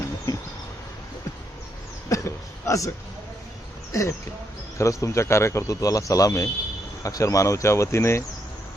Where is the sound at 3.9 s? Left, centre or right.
Left.